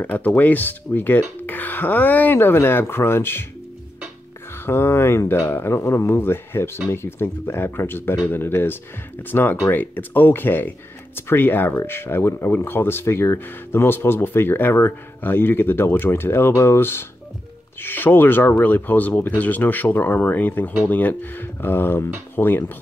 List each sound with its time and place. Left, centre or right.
0.0 s speech: left
4.6 s speech: left